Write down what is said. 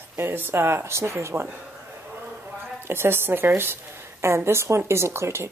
Is a Snickers one. It says Snickers, and this one isn't clear tape.